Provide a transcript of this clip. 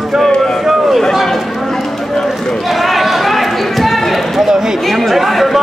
Although, hey, Cameron.